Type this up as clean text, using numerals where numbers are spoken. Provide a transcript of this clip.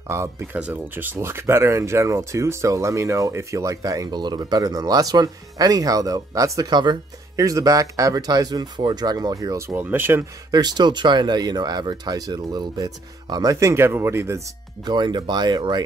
because it'll just look better in general too. So let me know if you like that angle a little bit better than the last one. Anyhow though, that's the cover. Here's the back advertisement for Dragon Ball Heroes World Mission. They're still trying to, you know, advertise it a little bit. I think everybody that's going to buy it right